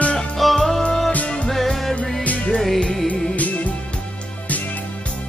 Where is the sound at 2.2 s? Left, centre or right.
Left.